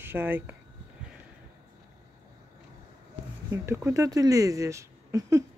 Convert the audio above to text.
Шайка. Да куда ты лезешь?